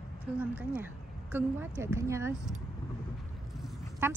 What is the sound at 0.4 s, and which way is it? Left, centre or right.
A woman's voice, centre.